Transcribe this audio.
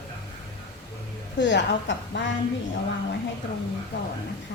เผื่อเอากลับบ้านพี่หญิงเอาวางไว้ให้ตรงนี้ก่อนนะคะ